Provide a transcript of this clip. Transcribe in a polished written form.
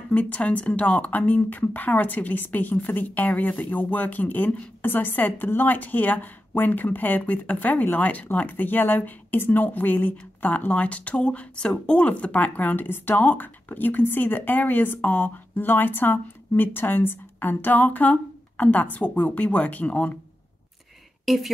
Midtones and dark, I mean comparatively speaking for the area that you're working in. As I said, the light here, when compared with a very light like the yellow, is not really that light at all. So all of the background is dark, but you can see that areas are lighter, midtones and darker, and that's what we'll be working on. If